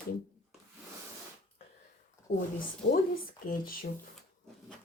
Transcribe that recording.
Оліс, Оліс, кетчуп.